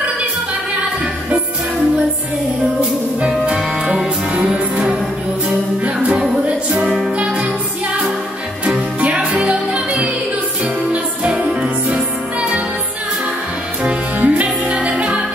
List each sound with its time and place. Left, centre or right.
2.8 s music: centre
4.3 s music: right
6.8 s music: centre
7.2 s music: right
9.0 s music: right
13.8 s music: right